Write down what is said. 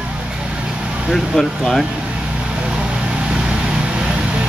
There's a butterfly.